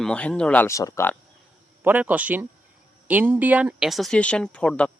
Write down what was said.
Mahendralal Sarkar. পরের question, Indian Association for the